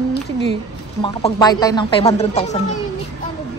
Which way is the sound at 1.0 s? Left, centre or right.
Centre.